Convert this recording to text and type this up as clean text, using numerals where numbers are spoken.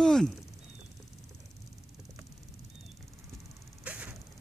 Yun.